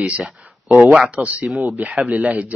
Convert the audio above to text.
Oo wactasimuu bixablillaahi.